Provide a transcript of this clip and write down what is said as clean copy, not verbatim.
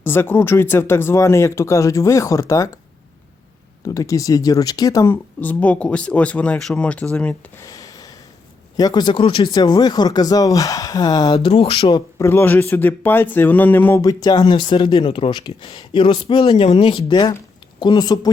Закручується в так званий, як то кажуть, вихор, так? Тут якісь є дірочки там збоку, ось вона, якщо можете замітити. Якось закручується в вихор, казав друг, що приложив сюди пальці, і воно немов би тягне всередину трошки. І розпилення в них йде конусоподібне.